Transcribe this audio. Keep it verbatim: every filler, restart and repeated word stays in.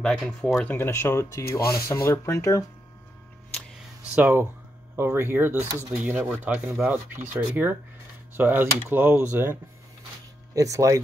Back and forth. I'm gonna show it to you on a similar printer. So over here, this is the unit we're talking about, the piece right here. So as you close it, it slides.